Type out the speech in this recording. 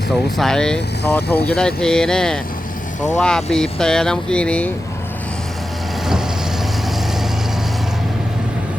สงสัยทอทงจะได้เทแน่ เพราะว่าบีบแต่แล้วเมื่อกี้นี้